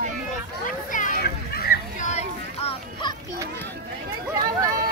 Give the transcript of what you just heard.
What size does a puppy?